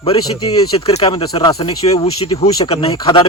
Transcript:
बरेचसे शेतकरी काय म्हणतात सर, रासायनिक शिवाय ऊस शेती होऊ शकत नाही, खादाड.